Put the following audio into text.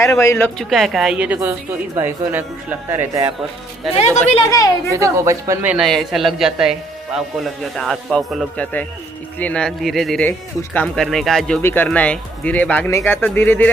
अरे भाई लग चुका है क्या? ये देखो दोस्तों, इस भाई को ना कुछ लगता रहता है यहाँ पर। मेरे को भी लगा है, ये देखो बचपन में ना ऐसा लग जाता है, पाँव को लग जाता है, हाथ पाँव को लग जाता है। इसलिए ना धीरे धीरे कुछ काम करने का, जो भी करना है धीरे भागने का, तो धीरे धीरे।